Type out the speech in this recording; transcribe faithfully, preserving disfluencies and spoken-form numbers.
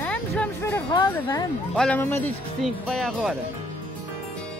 Vamos, vamos ver a roda, vamos. Olha, a mamãe diz que sim, que vai à roda.